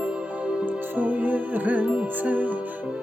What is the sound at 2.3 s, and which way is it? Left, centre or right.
Speech, right.